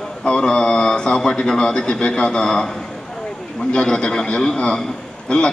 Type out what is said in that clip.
ಅವರ ಸಹಪಾಠಿಗಳು ಅದಕ್ಕೆ ಬೇಕಾದ ಮುಂಜಾಗ್ರತೆಗಳನ್ನು ಎಲ್ಲ.